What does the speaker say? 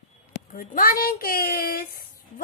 Good morning, kids.